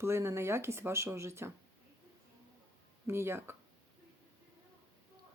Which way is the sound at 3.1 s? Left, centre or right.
Right.